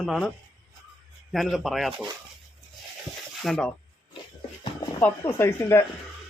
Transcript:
കൊണ്ടാണ് ഞാനിത് പറയാത്തത്. കണ്ടോ, 10 സൈസിന്റെ.